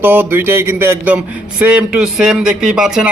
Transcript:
তো দুইটাই কিন্তু একদম same to same দেখতেই পাচ্ছেন।